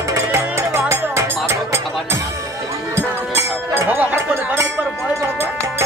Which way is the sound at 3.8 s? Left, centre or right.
Right.